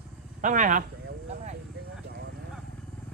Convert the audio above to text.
82 hả?